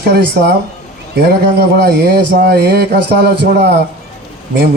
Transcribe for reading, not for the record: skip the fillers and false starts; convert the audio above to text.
పరిష్కరిస్తాం. ఏ రకంగా కూడా ఏ కష్టాలు వచ్చి కూడా మేము.